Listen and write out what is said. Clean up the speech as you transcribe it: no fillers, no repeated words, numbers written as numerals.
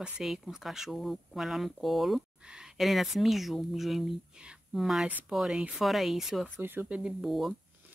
Passei com os cachorros, com ela no colo. Ela ainda se mijou em mim. Mas, porém, fora isso, foi super de boa.